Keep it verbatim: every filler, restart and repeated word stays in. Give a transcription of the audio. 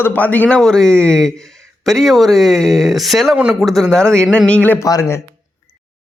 அது பார்த்தீங்கன்னா ஒரு பெரிய ஒரு சிலை ஒன்று கொடுத்துருந்தாரு. அது என்ன நீங்களே பாருங்கள்.